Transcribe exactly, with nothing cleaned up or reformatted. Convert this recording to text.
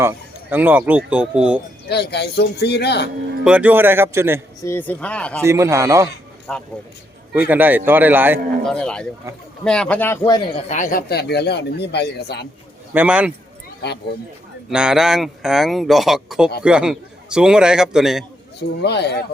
ทั้งนอกลูกตัวผู้ ใกล้ไก่ส่งฟรีนะ เปิดอยู่เท่าไหร่ครับชุดนี้ สี่สิบห้าครับ สี่หมื่นหาเนาะ ครับผม คุยกันได้ต่อได้หลาย ตอนได้หลายอยู่แม่พญาคุ้ยนี่ก็ขายครับแปดเดือนแล้วนี่มีใบเอกสาร แม่มัน ครับผม หน้าด่างหางดอกครบเครื่องสูงเท่าไหร่ครับตัวนี้ สูงร้อย